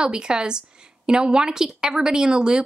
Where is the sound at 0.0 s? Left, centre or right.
Centre.